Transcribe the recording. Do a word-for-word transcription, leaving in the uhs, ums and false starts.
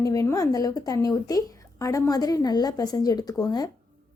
வேணுமோ அந்தளவுக்கு தண்ணி ஊற்றி அடை மாதிரி நல்லா பிசைஞ்சு எடுத்துக்கோங்க.